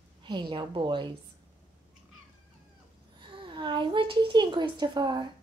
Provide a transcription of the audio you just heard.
Hello, boys. Hi, what do you think, Christopher?